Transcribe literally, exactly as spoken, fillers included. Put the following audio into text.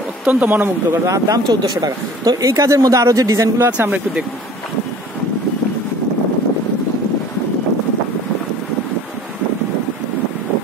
অত্যন্ত মনোমুগ্ধকর, দাম চোদ্দশো টাকা। তো এই কাজের মধ্যে আরো যে ডিজাইনগুলো আছে আমরা একটু দেখব।